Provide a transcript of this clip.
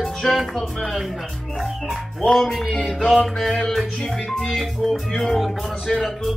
Gentlemen, uomini, donne, LGBTQ+, buonasera a tutti.